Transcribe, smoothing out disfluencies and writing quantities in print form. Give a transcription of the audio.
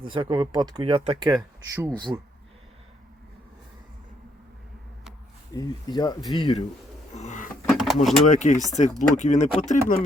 У всякому випадку я таке чув. І я вірю. Можливо, якийсь з цих блоків і не потрібно.